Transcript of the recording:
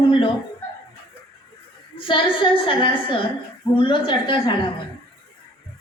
घुमलो. सरसर सरासर घुमलो चढता झाडावर.